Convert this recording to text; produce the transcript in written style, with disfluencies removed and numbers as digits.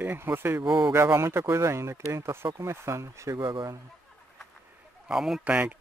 Vou gravar muita coisa ainda, que a gente tá só começando, chegou agora, né? A montanha.